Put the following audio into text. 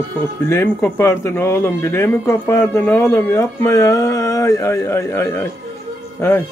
Bileğimi kopardın oğlum, bileğimi kopardın oğlum, yapma ya. Ay ay ay ay ay. Ay.